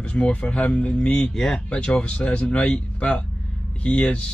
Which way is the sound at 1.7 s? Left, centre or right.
Left.